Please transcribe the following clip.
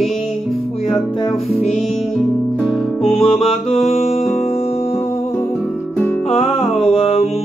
Fui até o fim, um amador ao amor.